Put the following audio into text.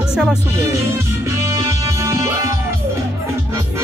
Se ela soubesse.